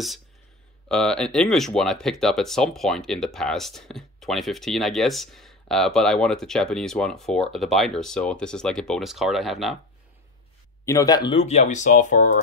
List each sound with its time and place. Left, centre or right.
0.8 s speech: centre
10.9 s speech: centre; by 12.3 s left